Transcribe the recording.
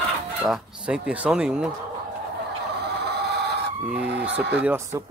Tá? Sem intenção nenhuma. E se eu